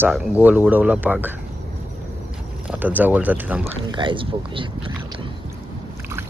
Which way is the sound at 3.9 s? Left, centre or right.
Centre.